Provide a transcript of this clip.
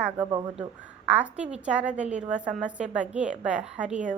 ಆಗಬಹುದು. ಆಸ್ತಿ ವಿಚಾರದಲ್ಲಿರುವ ಸಮಸ್ಯೆ ಬಗೆ ಹರಿಯುವುದು.